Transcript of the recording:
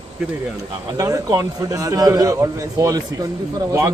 തരികയാണ്. അതാണ് കോൺഫിഡന്റിന്റെ ഒരു പോളിസി.